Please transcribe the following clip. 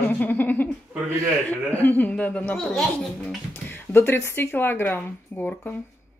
Проверяешь, да? Да, на прочность. Да. До 30 килограмм горка.